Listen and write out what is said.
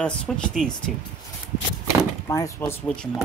Switch these two. Might as well switch them all.